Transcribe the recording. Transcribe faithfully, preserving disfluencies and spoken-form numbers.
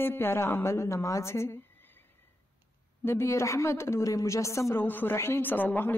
प्यारा अमल नमाज है। नबी रहमत नूर मुजस्सम रऊफ़ रहीम सल्लल्लाहु।